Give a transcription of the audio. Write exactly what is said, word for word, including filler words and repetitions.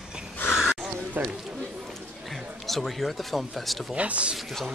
So we're here at the film festival. There's a